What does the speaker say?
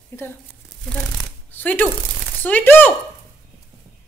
इधर इधर, स्वीटू स्वीटू।